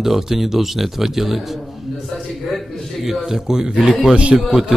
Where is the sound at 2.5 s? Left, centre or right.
Centre.